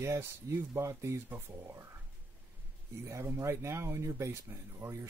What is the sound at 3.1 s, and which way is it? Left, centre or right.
Speech, right.